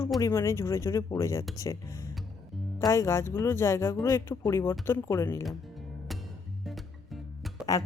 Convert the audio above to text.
পরিমাণে ঝরে ঝরে পড়ে যাচ্ছে, তাই গাছগুলোর জায়গাগুলো একটু পরিবর্তন করে নিলাম।